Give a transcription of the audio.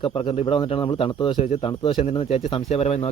പറക്കുന്നുണ്ട്. ഇവിടെ വന്നിട്ടാണ് നമ്മൾ തണുത്ത ദോശ വെച്ച്. തണുത്ത ദോശ എന്തിനാന്ന് ചേച്ചി സംശയപരമായി.